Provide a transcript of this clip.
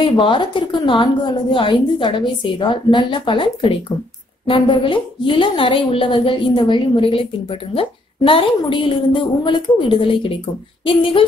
வாரத்திற்கு 4 அல்லது 5 தடவை செய்தால் நல்ல பலன் கிடைக்கும். நண்பர்களே, இள நரை உள்ளவர்கள் இந்த வழிமுறைகளை பின்பற்றுங்கள். நரை முடியிலிருந்து உங்களுக்கு விடுதலை கிடைக்கும். இந்நிகழ்ச்சி.